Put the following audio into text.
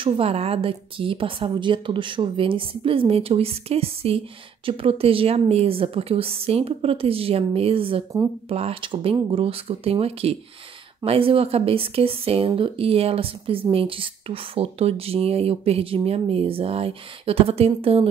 Chuvarada aqui, passava o dia todo chovendo e simplesmente eu esqueci de proteger a mesa, porque eu sempre protegia a mesa com um plástico bem grosso que eu tenho aqui. Mas eu acabei esquecendo e ela simplesmente estufou todinha e eu perdi minha mesa. Ai, eu tava tentando,